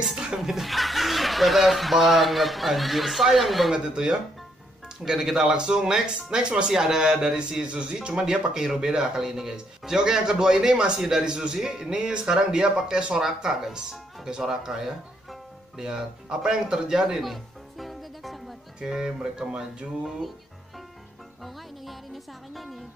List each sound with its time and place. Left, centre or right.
0.1 s speech: centre
3.7 s speech: centre
16.7 s music: centre
18.8 s speech: centre
21.8 s speech: centre